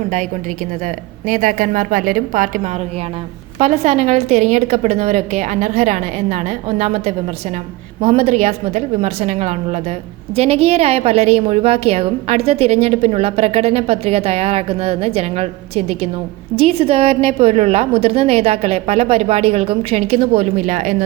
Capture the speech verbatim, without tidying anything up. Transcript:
ഉണ്ടായിക്കൊണ്ടിരിക്കുന്നത്. നേതാക്കന്മാർ പലരും പാർട്ടി മാറുകയാണ്. പല സ്ഥാനങ്ങളിൽ തിരഞ്ഞെടുക്കപ്പെടുന്നവരൊക്കെ അനർഹരാണ് എന്നാണ് ഒന്നാമത്തെ വിമർശനം. മുഹമ്മദ് റിയാസ് മുതൽ വിമർശനങ്ങളാണുള്ളത്. ജനകീയരായ പലരെയും ഒഴിവാക്കിയാകും അടുത്ത തിരഞ്ഞെടുപ്പിനുള്ള പ്രകടന പത്രിക തയ്യാറാക്കുന്നതെന്ന് ജനങ്ങൾ ചിന്തിക്കുന്നു. ജി സുധാകരനെ പോലുള്ള മുതിർന്ന നേതാക്കളെ പല പരിപാടികൾക്കും ക്ഷണിക്കുന്നു പോലുമില്ല.